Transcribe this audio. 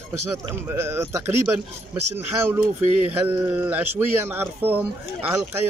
باش تقريبا باش نحاولوا في هالعشويه نعرفوهم على.